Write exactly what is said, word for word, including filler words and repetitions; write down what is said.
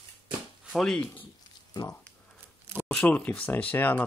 Folijki. No. Koszulki w sensie, ja na